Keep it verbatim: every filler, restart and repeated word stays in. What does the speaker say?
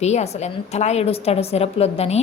అసలు ఎంతలా ఏడుస్తాడో సిరప్లు వద్దని.